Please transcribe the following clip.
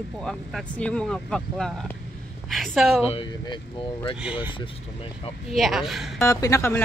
Po ang tax niyo, mga bakla. So, So you need more regular shifts to make up for it. Pinakamalaki.